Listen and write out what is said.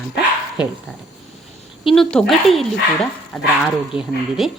ಅಂತ ಹೇಳ್ತಾರೆ. ಇನ್ನು ತೊಗಟೆಯಲ್ಲಿ ಕೂಡ ಅದರ ಆರೋಗ್ಯ ಹೊಂದಿದೆ.